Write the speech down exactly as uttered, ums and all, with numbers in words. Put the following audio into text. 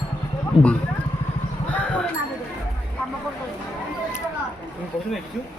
তুমি পড়ছো না কিছু?